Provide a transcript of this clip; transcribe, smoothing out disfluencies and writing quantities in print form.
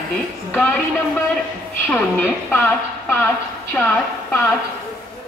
गाड़ी नंबर 05545।